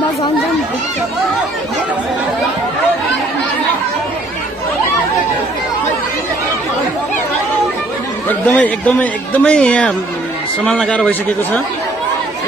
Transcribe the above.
एकदमै एकदमै एकदमै यहाँ सम्हाल्न गाह्रो भइसकेको छ।